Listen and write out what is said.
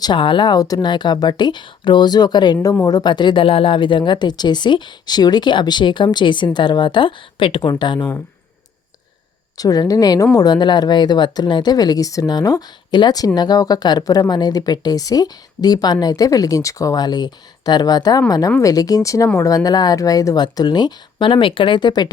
చాలా అవుతున్నాయి కాబట్టి రోజు ఒక 2-3 పత్రి దళాలు ఆ విధంగా తెచ్చేసి శివుడికి అభిషేకం చేసిన తర్వాత పెట్టుకుంటాను. చూడండి, నేను 365 వత్తులను అయితే వెలిగిస్తున్నాను. ఇలా చిన్నగా ఒక కర్పూరం అనేది పెట్టేసి దీపాన్ని అయితే వెలిగించుకోవాలి. తర్వాత మనం వెలిగించిన 365 వత్తుల్ని మనం ఎక్కడైతే